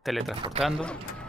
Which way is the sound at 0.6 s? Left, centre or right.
Centre.